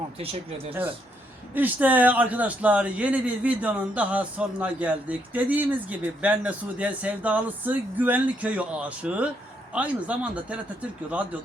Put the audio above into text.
Teşekkür ederiz. Evet. İşte arkadaşlar, yeni bir videonun daha sonuna geldik. Dediğimiz gibi ben Mesudiye sevdalısı, Güvenli Köyü aşığı. Aynı zamanda TRT Türkü Radyo.